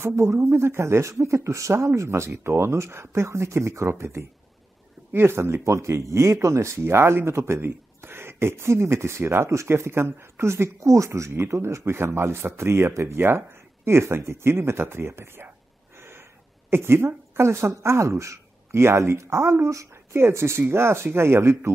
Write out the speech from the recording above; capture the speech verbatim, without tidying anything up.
Αφού μπορούμε να καλέσουμε και τους άλλους μας γειτόνους που έχουν και μικρό παιδί. Ήρθαν λοιπόν και οι γείτονες οι άλλοι με το παιδί. Εκείνοι με τη σειρά τους σκέφτηκαν τους δικούς τους γείτονες που είχαν μάλιστα τρία παιδιά, ήρθαν και εκείνοι με τα τρία παιδιά. Εκείνα κάλεσαν άλλους, οι άλλοι άλλους και έτσι σιγά σιγά η αυλή του